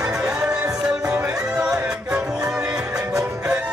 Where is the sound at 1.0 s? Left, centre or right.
Right.